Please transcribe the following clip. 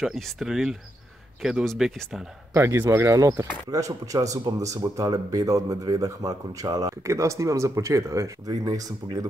Izstrelili kaj do Uzbekistana. Kaj, Gizmo, gremo noter? Drugače pa počasi upam, da se bo tale beda od medveda kmalu končala. Ker kaj dosti nimam za početi, a veš. V dveh dneh sem pogledal.